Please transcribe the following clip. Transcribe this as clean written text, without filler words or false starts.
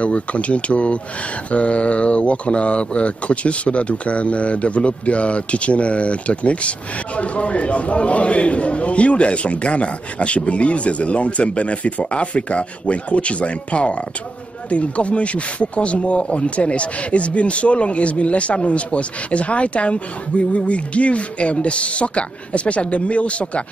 We continue to work on our coaches so that we can develop their teaching techniques. Hilda is from Ghana and she believes there's a long-term benefit for Africa when coaches are empowered. The government should focus more on tennis. It's been so long, it's been lesser known sports. It's high time we give the soccer, especially the male soccer.